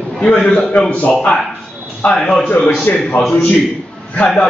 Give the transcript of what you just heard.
因为就是用手按，按以后就有个线跑出去，看到。